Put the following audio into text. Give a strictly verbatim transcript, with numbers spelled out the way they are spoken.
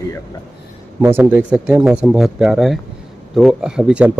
अपना मौसम देख सकते हैं, मौसम बहुत प्यारा है। तो अभी चल।